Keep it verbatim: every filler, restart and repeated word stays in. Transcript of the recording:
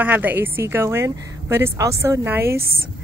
I have the A C going, but it's also nice.